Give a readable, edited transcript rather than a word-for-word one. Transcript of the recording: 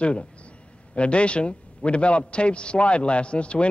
Students. In addition, we developed taped slide lessons to